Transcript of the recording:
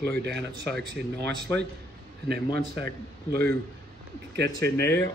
Glue down, it soaks in nicely. And then once that glue gets in there,